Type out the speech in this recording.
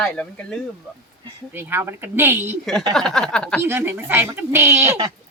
แล้วมันก็ลืมบ่ ได้เฮามันก็หนี บ่มีเงินให้มันใส่มันก็หนี